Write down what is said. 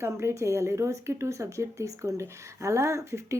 Complete చేయాలి. రోజుకి 2 subject తీసుకోండి. అలా 50.